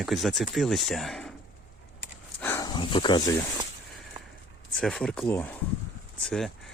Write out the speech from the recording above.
Якось зацепилися. Показую. Це фаркло. Це.